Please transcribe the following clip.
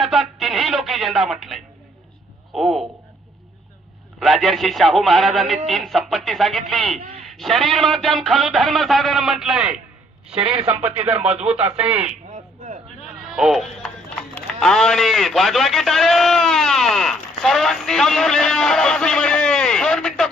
तिन्ही लोकी झेंडा म्हटलंय. हो, राजर्षी शाहू महाराजांनी तीन संपत्ती सांगितली. शरीर माध्यम खलु धर्म साधन म्हटलंय. शरीर संपत्ती जर मजबूत असेल, हो, आणि वाजवा की टाळ्या. सर्वांनी संपलेल्या कुस्तीमध्ये. 2 मिनिटं.